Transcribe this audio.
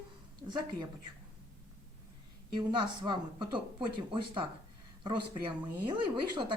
Закріпочку. І у нас з вами потім ось так розпрямили, вийшла така.